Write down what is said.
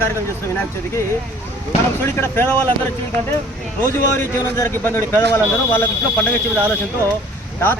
కార్యక్రమం చేస్తున్న వినాయక చవితికి మనం చూడు ఇక్కడ పేదవాళ్ళందరూ వచ్చి, రోజువారీ జీవనం జరిగే ఇబ్బంది పడే పేదవాళ్ళందరూ వాళ్ళ ఇంట్లో పండుగ వచ్చే ఆలోచనతో.